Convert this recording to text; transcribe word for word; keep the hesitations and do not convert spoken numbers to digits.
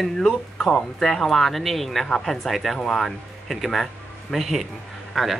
เป็นรูปของแจฮวานนั่นเองนะคะแผ่นใสแจฮวานเห็นกันไหมไม่เห็นอ่ะเดี๋ยว